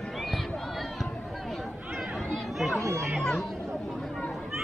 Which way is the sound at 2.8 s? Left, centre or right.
Right.